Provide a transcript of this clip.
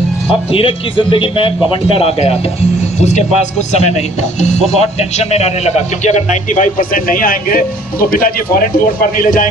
अब धीरज की जिंदगी में बवंडर आ गया था, उसके पास कुछ समय नहीं था। वो बहुत टेंशन में रहने लगा, क्योंकि अगर 95% नहीं आएंगे तो पिताजी फॉरेन टूर पर नहीं ले जाएंगे।